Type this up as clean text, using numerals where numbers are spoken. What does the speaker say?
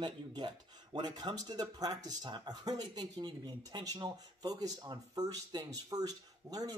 That you get. When it comes to the practice time, I really think you need to be intentional, focused on first things first, learning.